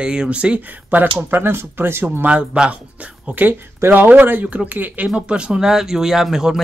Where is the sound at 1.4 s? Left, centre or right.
Right.